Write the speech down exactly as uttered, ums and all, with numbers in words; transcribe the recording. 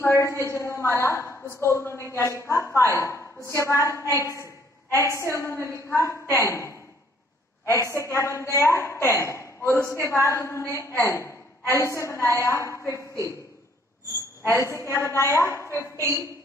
Word है जो हमारा, उसको उन्होंने क्या लिखा? फाइव। उसके बाद एक्स, एक्स से उन्होंने लिखा टेन, एक्स से क्या बन गया? टेन। और उसके बाद उन्होंने एल, एल से बनाया फिफ्टी, एल से क्या बनाया? फिफ्टी।